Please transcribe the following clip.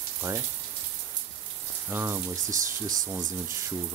Olha. Amo esse sonzinho de chuva.